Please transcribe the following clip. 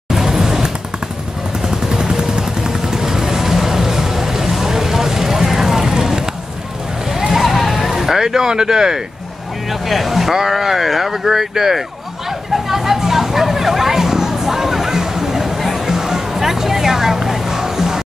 How you doing today? Doing okay. All right, have a great day. That should be our outfit.